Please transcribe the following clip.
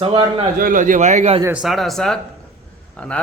સવારના જોઈ લો, જે વાગ્યા છે 7:30 અને.